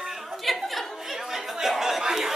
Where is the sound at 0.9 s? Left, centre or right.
Centre.